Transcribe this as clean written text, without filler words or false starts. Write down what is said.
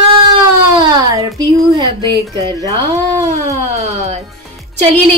पीहू है बेकरार। चलिए।